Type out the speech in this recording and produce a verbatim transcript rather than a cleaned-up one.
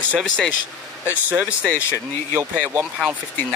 Service station, at service station, you'll pay one pound fifty-nine.